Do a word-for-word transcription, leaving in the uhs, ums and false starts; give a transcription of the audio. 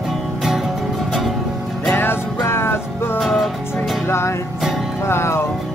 And as I rise above the tree lines and clouds.